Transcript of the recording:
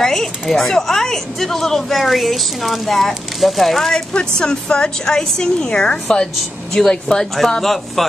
Right? Yeah. So I did a little variation on that. Okay. I put some fudge icing here. Fudge. Do you like fudge, Bob? I love fudge.